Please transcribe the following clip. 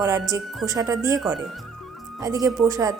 কলার যে খোসাটা দিয়ে করে। এদিকে প্রসাদ।